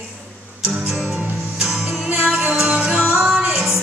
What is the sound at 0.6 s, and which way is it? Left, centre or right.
Music, right.